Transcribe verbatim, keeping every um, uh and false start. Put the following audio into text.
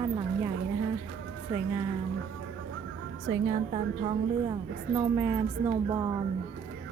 านหลังใหญ่นะคะ สวยงาม สวยงามตามท้องเรื่อง Snowman Snowball.